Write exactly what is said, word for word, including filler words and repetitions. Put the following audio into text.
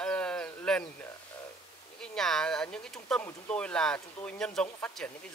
Nền những cái nhà, những cái trung tâm của chúng tôi là chúng tôi nhân giống và phát triển những cái.